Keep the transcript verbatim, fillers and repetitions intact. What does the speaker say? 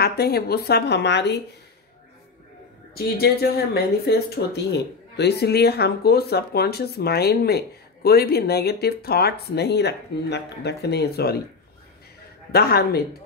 आते हैं वो सब हमारी चीजें जो है मैनिफेस्ट होती हैं। तो इसलिए हमको सबकॉन्शियस माइंड में कोई भी नेगेटिव थॉट्स नहीं रख, रखने हैं। Sorry, the hermit.